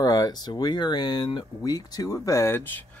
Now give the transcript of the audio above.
All right, so we are in week 2 of veg.